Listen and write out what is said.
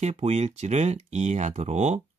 보일지를 이해하도록.